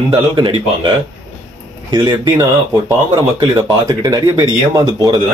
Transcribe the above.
அந்த அளவுக்கு நடிப்பாங்க. இதுல எப்படின்னா, ஒரு பாமர மக்கள் இதை பார்த்துக்கிட்டு நிறைய பேர் ஏமாந்து போறதுதான்.